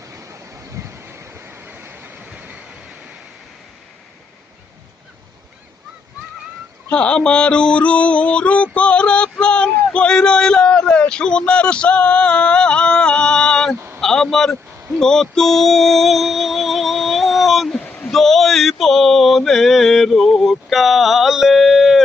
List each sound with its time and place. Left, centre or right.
0.0 s vehicle: right
2.2 s vehicle: centre
6.9 s a sound: centre
14.9 s music: centre
18.1 s male singing: centre